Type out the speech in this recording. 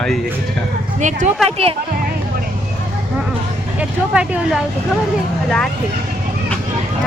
ને એક ચોપાટી, હા, એક ચોપાટી ઓલું આવ્યું હતું, ખબર છે? ઓલો હાથી.